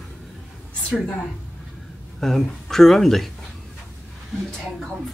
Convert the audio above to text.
It's through there. Crew only. Number 10 conference.